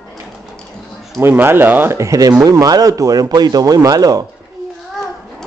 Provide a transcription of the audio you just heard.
Muy malo, eres muy malo tú, eres un pollito muy malo.